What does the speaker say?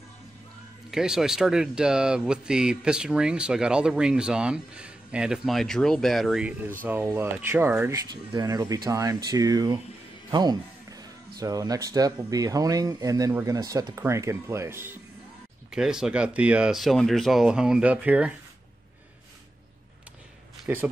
Okay, so I started with the piston ring, so I got all the rings on, and if my drill battery is all charged, then it'll be time to hone. So next step will be honing, and then we're going to set the crank in place. Okay, so I got the cylinders all honed up here. Okay, so